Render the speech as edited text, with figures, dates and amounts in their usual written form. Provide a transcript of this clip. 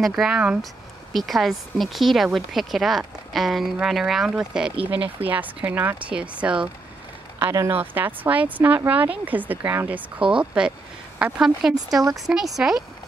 The ground, because Nikketa would pick it up and run around with it even if we ask her not to. So I don't know if that's why it's not rotting, because the ground is cold, but our pumpkin still looks nice, right?